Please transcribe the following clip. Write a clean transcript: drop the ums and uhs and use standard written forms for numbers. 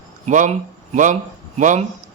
वं वं वं।